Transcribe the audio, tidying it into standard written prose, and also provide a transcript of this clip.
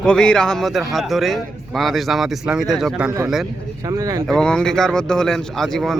কবির আহমদের হাত ধরে বাংলাদেশ জামাত ইসলামীতে যোগদান করলেন এবং অঙ্গীকারবদ্ধ হলেন আজীবন।